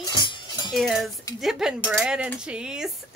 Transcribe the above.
Is dipping bread and cheese.